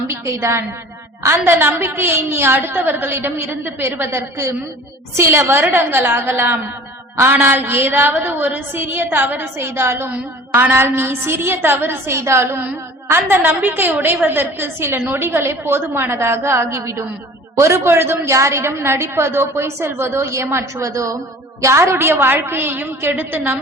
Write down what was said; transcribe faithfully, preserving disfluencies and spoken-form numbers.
நம்பிக்கைதான். அந்த நம்பிக்கையை நீ அடுத்தவர்களிடம் இருந்து பெறுவதற்கு சில வருடங்கள் ஆகலாம். ஆனால் ஏதாவது ஒரு சிறிய தவறு செய்தாலும் ஆனால் நீ சிறிய தவறு செய்தாலும் அந்த நம்பிக்கை உடைவதற்கு சில நொடிகளே போதுமானதாக ஆகிவிடும். ஒரு பொழுதும் யாரிடம் நடிப்பதோ பொய் சொல்வதோ ஏமாற்றுவதோ யாருடைய வாழ்க்கையையும் கெடுத்து நம்.